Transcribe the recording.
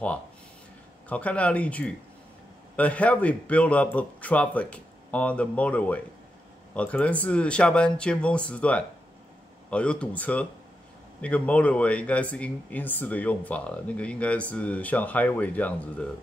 话。好，看它的例句：A heavy build-up of traffic on the motorway。可能是下班尖峰时段，有堵车。那个 motorway 应该是英式的用法了，那个应该是像 highway 这样子的。